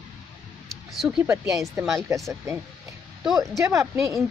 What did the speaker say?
सूखी पत्तियां इस्तेमाल कर सकते हैं। तो जब आपने इन